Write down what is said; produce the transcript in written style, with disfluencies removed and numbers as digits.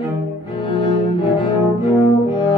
(no speech)